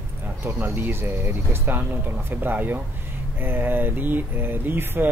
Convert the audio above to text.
Attorno all'ISE di quest'anno, intorno a febbraio, l'IF.